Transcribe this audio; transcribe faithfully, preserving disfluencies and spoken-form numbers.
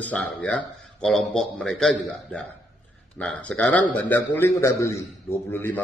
Besar ya, kelompok mereka juga ada. Nah, sekarang Bandar Pooling udah beli dua puluh lima.